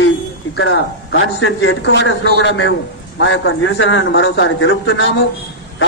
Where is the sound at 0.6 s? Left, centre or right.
Left.